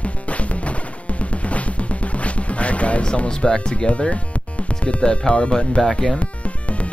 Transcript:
Alright guys, almost back together. Let's get that power button back in.